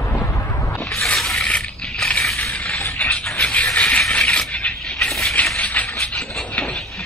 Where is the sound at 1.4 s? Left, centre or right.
Centre.